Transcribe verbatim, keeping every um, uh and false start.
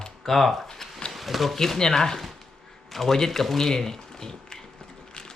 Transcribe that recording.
ก็ ไอตัวกิฟเนี่ยนะ เอาไว้ยึดกับพวกนี้นี่นี่